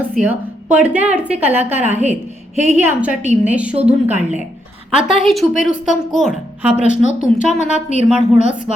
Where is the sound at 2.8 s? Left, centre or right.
Centre.